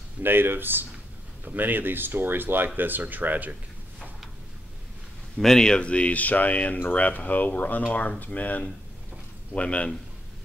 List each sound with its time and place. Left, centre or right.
0.2 s speech: right
5.4 s speech: centre